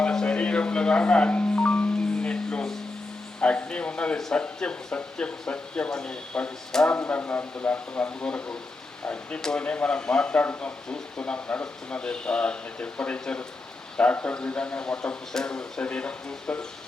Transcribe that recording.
మన శరీరంలో కాక అన్నిట్లో అగ్ని ఉన్నది. సత్యం సత్యం సత్యం అని 10 సార్లు అందులో అంటున్నారు. అందుకొరకు అగ్నితోనే మనం మాట్లాడుతున్నాం, చూస్తున్నాం, నడుస్తున్నది. అగ్ని టెంపరేచర్ డాక్టర్ విధంగా మొత్తం శరీరం చూస్తారు.